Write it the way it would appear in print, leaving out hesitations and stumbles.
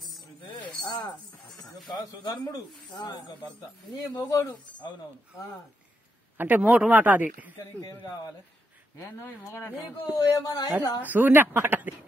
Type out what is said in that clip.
అయితే ఈ యొక్క సుధర్ముడు నా యొక్క భర్త. నీ మొగోడు. అవునవును. అంటే మోటు మాట అది. ఇంకా నీకేమి కావాలి? నీకు ఏమన్నా అయిందా? శూన్య మాట అది.